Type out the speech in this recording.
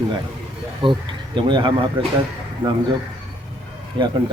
आहे. ओके. त्यामुळे हा महाप्रसाद, नामजप हे अखंड.